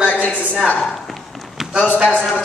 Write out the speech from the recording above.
Takes the snap. Throws pass number.